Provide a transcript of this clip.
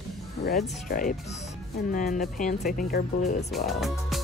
Red stripes. And then the pants I think are blue as well.